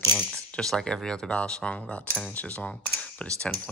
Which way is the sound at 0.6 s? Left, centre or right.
Centre.